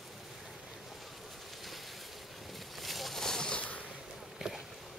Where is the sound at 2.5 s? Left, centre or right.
Centre.